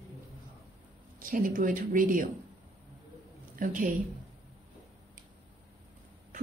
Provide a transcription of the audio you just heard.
Calibrate radio. Okay.